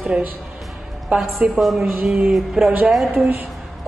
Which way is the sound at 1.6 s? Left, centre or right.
Centre.